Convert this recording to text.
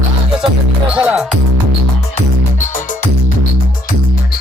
তৃতীয় চক্রের দ্বিতীয় খেলা।